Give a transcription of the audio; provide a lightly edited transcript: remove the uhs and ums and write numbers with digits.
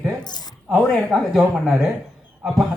அவரும் எனக்காக ஜெபம் பண்ணார். அப்போ.